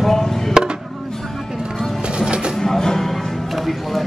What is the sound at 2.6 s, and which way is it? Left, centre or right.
Music, centre.